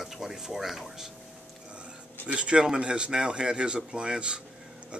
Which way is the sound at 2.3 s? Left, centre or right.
Right.